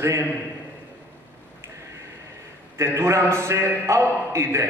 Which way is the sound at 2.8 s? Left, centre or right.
Right.